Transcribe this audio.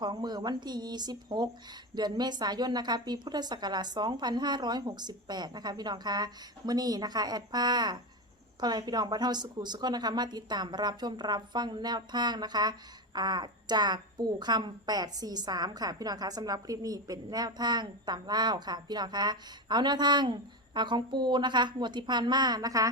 ของมื้อวันที่ 26 เดือนเมษายนนะคะ ปีพุทธศักราช 2568 นะคะ พี่น้องคะ มื้อนี้นะคะ แอดพาพ่อแม่พี่น้องบ้านเฮาสุขุสุขคนนะคะ มาติดตามรับชมรับฟังแนวทางนะคะ จากปู่คำ 843 ค่ะ พี่น้องคะ สำหรับคลิปนี้เป็นแนวทางตำลาวค่ะ พี่น้องคะ เอาแนวทางของปู่นะคะ งวดที่ผ่านมานะคะ